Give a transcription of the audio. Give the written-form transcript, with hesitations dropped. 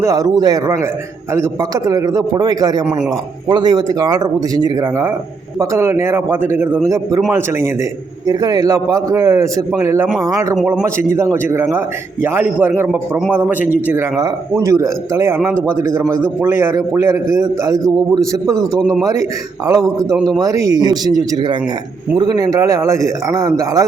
60,000 ரூபாங்க. அதுக்கு பக்கத்தில் இருக்கிறது புடவைக்காரி அம்மனுங்களாம். குலதெய்வத்துக்கு ஆர்டர் கொடுத்து செஞ்சுருக்கிறாங்க. பக்கத்தில் நேராக பார்த்துட்டு இருக்கிறது வந்துங்க பெருமாள் சிலைங்க. இது இருக்கிற எல்லா பார்க்குற சிற்பங்கள் எல்லாமே ஆர்டர் மூலமாக செஞ்சு தாங்க வச்சுருக்கிறாங்க. யாழி பாருங்க, ரொம்ப பிரமாதமாக செஞ்சு வச்சுருக்கிறாங்க. மூஞ்சூர் தலையை அண்ணாந்து பார்த்துட்டு இருக்கிற மாதிரி இருக்குது. பிள்ளையாருக்கு அதுக்கு ஒவ்வொரு சிற்பத்துக்கு தகுந்த மாதிரி அளவுக்கு தகுந்த மாதிரி செஞ்சு வச்சுருக்கிறாங்க. முருகன் என்றாலே அழகு. ஆனால் அந்த அழகு.